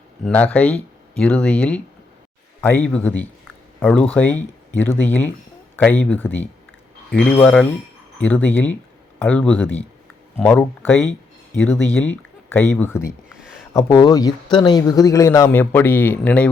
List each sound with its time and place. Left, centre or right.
0.3 s speech: centre
13.3 s a sound: centre
13.7 s speech: centre